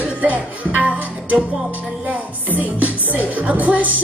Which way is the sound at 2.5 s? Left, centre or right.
Right.